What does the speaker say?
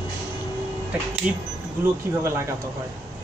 একটা ক্লিপগুলো কিভাবে লাগাতে হয়।